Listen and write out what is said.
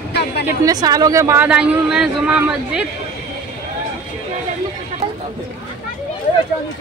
कितने सालों के बाद आई हूँ मैं जुमा मस्जिद।